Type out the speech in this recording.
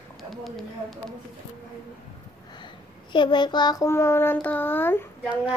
Gak boleh ya, kamu masih terlalu. Oke, baiklah, aku mau nonton. Jangan.